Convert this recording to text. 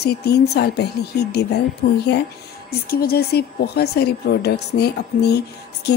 से 3 साल पहले ही डेवलप हुई है, जिसकी वजह से बहुत सारे प्रोडक्ट्स ने अपनी स्किन।